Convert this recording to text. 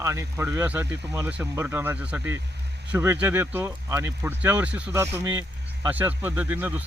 आणि खोडव्यासाठी तुम्हाला 100 टनाच्यासाठी शुभेच्छा देतो आणि पुढच्या वर्षीसुद्धा तुम्ही अशाच पद्धतीनं दुसऱ्या.